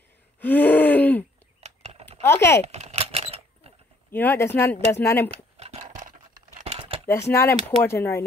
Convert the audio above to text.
Okay. You know what? That's not important right now.